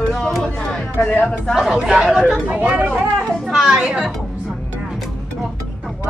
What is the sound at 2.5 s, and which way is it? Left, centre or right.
Speech, right.